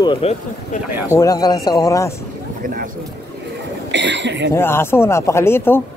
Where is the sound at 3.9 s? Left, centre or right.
Right.